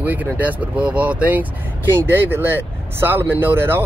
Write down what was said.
Wicked and desperate above all things. King David let Solomon know that also.